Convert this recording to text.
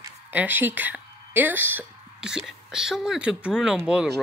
And he is similar to Bruno Moguro.